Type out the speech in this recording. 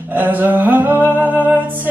As our hearts.